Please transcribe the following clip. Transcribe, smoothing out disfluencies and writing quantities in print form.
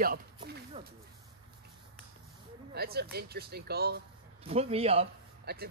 Up. That's an interesting call. Put me up.